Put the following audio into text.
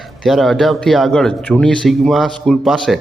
ત્યારે અજાબથી આગળ જૂની સિગ્મા સ્કૂલ પાસે.